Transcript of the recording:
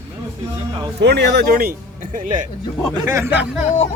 Sony അതോ Johnny അല്ലേ?